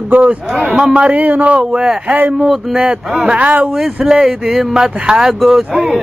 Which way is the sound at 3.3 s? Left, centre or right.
Right.